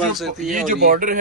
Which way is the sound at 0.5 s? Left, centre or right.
Right.